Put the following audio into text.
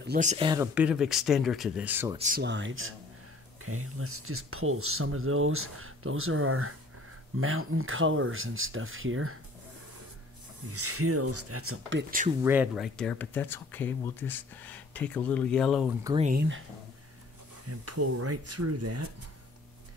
Let's add a bit of extender to this so it slides. Okay, let's just pull some of those. Those are our mountain colors and stuff here. These hills, that's a bit too red right there, but that's okay. We'll just take a little yellow and green and pull right through that.